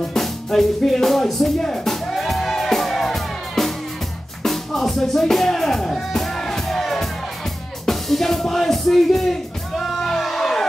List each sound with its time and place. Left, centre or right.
0.1 s music: centre